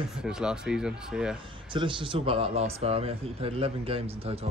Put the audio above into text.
since last season. So yeah. So let's just talk about that last spell. I mean, I think you played 11 games in total.